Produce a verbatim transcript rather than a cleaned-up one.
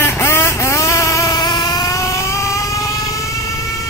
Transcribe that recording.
(no speech)